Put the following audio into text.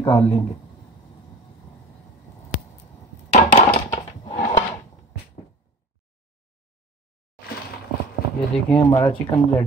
निकाल लेंगे। ये देखें हमारा चिकन रेडी।